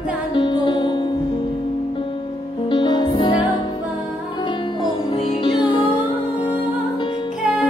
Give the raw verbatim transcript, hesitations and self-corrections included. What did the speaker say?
Than gold or silver, only you can.